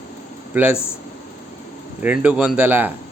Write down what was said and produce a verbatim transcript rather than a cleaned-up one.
Plus రెండు వందల.